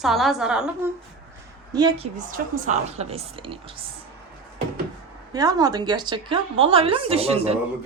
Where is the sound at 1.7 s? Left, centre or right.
Centre.